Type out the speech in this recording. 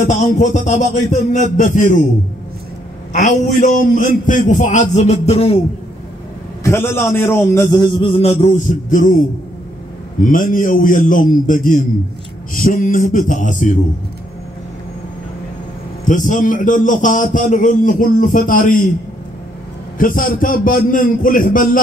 እታ እንኮ ተጣባቒት እምነት ደፊሩ፣ ዓው ኢሎም ምእንቲ ግፉዓት ዝምድሩ፣ ከለላ ነይሮም ነዚ ህዝቢ ዝነግሩ ሽግሩ፣ መን የእውየሎም ደጊም ሽም ንህቢ ተኣሲሩ። ትሰምዕ ዶ ኣለኻ ኣታ ልዑል ንኹሉ ፈጣሪ፣ ክሳድካ ባድንን ቁሊሕ በላ።